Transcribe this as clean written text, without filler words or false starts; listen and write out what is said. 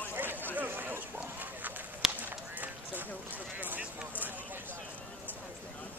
Yeah, that was bomb. So he'll throw in.